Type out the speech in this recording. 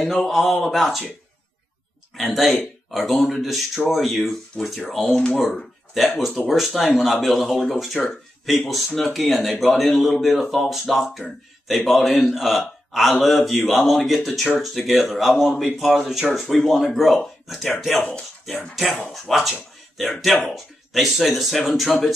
Know all about you. And they are going to destroy you with your own word. That was the worst thing when I built a Holy Ghost church. People snuck in. They brought in a little bit of false doctrine. They brought in, I love you. I want to get the church together. I want to be part of the church. We want to grow. But they're devils. They're devils. Watch them. They're devils. They say the seven trumpets.